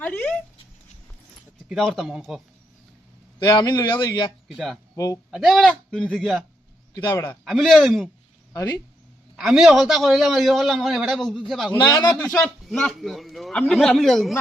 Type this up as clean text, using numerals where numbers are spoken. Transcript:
কিতা করতাম এখন ক? তে আমি লইয়া যাই গিয়া। কিতা? বউ। দে বেটা, তুই নিতে গিয়া। কিতা বেটা? আমি লইয়া যাইমু। আরে? আমি হকলতা করিলাম, আর ইয়ে করলাম, এখন এ বেটা বউ দিছে বার। না, না, তুই সর। না। আমি লইয়া যাইমু। না।